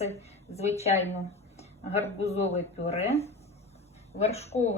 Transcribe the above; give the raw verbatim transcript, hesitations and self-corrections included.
Це, звичайно, гарбузове пюре, вершкове.